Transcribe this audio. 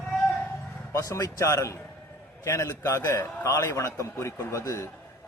பசுமைச்சாரல் சேனலுக்காக காலை வணக்கம் கூறிக்கொள்வது.